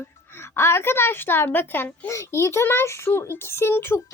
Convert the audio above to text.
Arkadaşlar bakın. Yiğit Ömer şu ikisini çok